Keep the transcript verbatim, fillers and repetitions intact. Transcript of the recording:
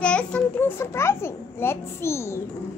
There's something surprising. Let's see.